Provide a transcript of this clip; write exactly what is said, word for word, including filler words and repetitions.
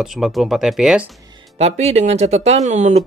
empat puluh empat F P S. Tapi dengan catatan.